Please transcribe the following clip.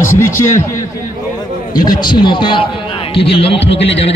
इस बीच एक अच्छी मौका, क्योंकि लॉन्ग थ्रो के लिए जाना।